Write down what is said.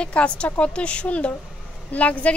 কাজটা কত সুন্দর, লাক্সারি।